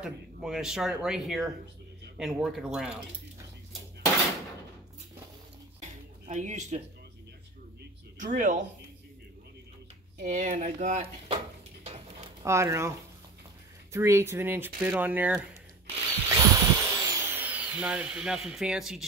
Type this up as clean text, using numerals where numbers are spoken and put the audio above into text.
We're going to start it right here and work it around. I used a drill and I got, I don't know, 3/8 of an inch bit on there. Not nothing fancy, just